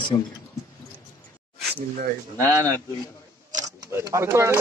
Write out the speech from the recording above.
না না, তুমি।